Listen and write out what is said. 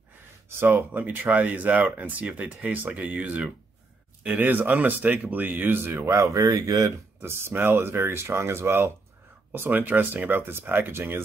So let me try these out and see if they taste like a yuzu. It is unmistakably yuzu. Wow, very good. The smell is very strong as well. Also interesting about this packaging is